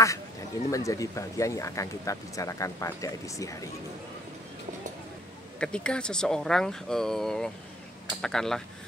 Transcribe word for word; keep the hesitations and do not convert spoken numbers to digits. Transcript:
Dan ini menjadi bagian yang akan kita bicarakan pada edisi hari ini. Ketika seseorang eh, katakanlah.